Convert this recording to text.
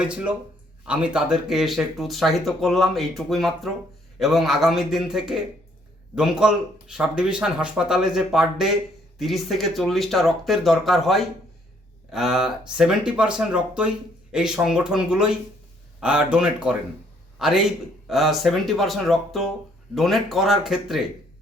হয়েছিল। আমি তাদেরকে এসে একটু উৎসাহিত করলাম, এইটুকুই মাত্র। এবং আগামী দিন থেকে ডোমকল সাব ডিভিশন হাসপাতালে যে পার ডে 30 থেকে 40টা রক্তের দরকার হয়, 70% রক্তই এই সংগঠনগুলোই ডোনেট করেন। আর এই 70% রক্ত ডোনেট করার ক্ষেত্রে।